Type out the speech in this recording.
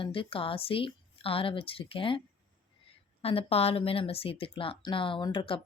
வந்து காசி ஆற வச்சுருக்கேன். அந்த பாலுமே நம்ம சேர்த்துக்கலாம். நான் 1.5 கப்.